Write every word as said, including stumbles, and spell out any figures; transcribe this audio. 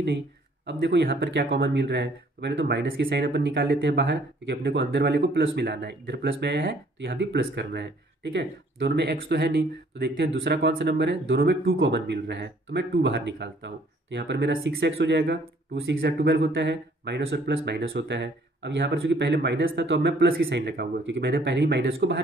नहीं। अब देखो यहाँ पर क्या कॉमन मिल रहा है, तो पहले तो माइनस की साइन अपन निकाल लेते हैं बाहर, क्योंकि अपने को अंदर वाले को प्लस में लाना है, इधर प्लस में आया है तो यहाँ भी प्लस करना है, ठीक है। दोनों में एक्स तो है नहीं, तो देखते हैं दूसरा कौन सा नंबर है, दोनों में टू कॉमन मिल रहा है, तो मैं टू बाहर निकालता हूँ। तो यहाँ पर मेरा सिक्स एक्स हो जाएगा, टू सिक्स या ट्वेल्व होता है, माइनस और प्लस माइनस होता है। अब यहाँ पर चूंकि पहले माइनस था तो अब मैं प्लस की साइन लगाऊंगा, क्योंकि मैंने पहले ही माइनस को बाहर।